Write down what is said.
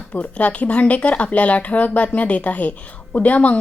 नागपूर. राखी भांडेकर आपल्याला ठळक बातम्या देत आहे. उद्या.